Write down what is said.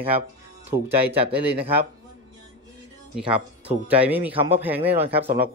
ครับ ถูกใจจัดได้เลยนะครับ นี่ครับ ถูกใจไม่มีคำว่าแพงแน่นอนครับสำหรับ